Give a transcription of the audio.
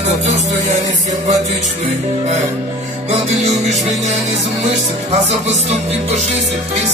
На то, что я не симпатичный, эй. Но ты любишь меня не за мышцы, а за поступки по жизни.